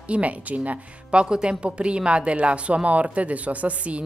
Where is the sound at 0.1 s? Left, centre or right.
Right.